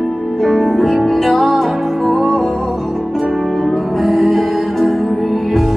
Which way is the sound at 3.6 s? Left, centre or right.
Centre.